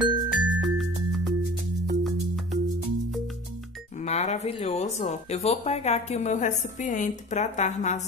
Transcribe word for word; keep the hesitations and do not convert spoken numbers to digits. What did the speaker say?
Maravilhoso, ó. Eu vou pegar aqui o meu recipiente pra tá armazenando.